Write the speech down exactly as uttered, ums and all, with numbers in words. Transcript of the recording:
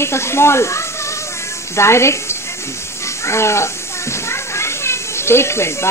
Make a small direct uh, statement.